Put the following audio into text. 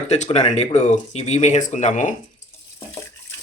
తెచ్చుకున్నానండి. ఇప్పుడు ఈ బియ్యం వేసేసుకుందాము.